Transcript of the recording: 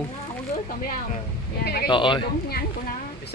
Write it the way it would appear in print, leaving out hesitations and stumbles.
Không có rước con biết không? Trời ơi. Đúng nhánh của nó.